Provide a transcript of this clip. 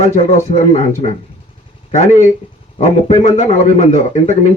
చిల్లర వస్తుందని నా అంచనా. కానీ ఆ 30 మందో 40 మందో ఇంతకు మించి.